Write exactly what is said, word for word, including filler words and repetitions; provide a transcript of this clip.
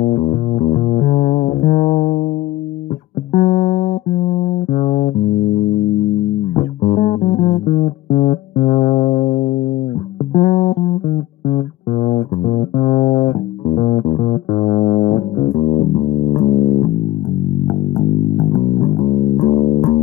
(no speech)